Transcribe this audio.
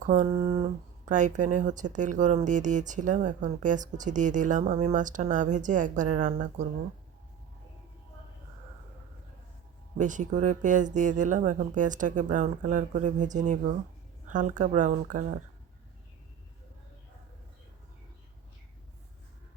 এখন ফ্রাই প্যানে হচ্ছে তেল গরম দিয়ে দিয়েছিলাম, এখন পেঁয়াজ কুচি দিয়ে দিলাম। আমি মাছটা না ভেজে একবারে রান্না করব। বেশি করে পেঁয়াজ দিয়ে দিলাম। এখন পেঁয়াজটাকে ব্রাউন কালার করে ভেজে নেব, হালকা ব্রাউন কালার।